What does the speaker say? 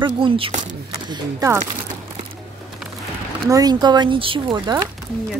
Прыгунчик. Так. Новенького ничего, да? Нет.